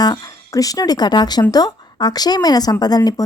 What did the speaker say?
కృష్ణుడి కటాక్షంతో అక్షయమైన సంపదల్ని.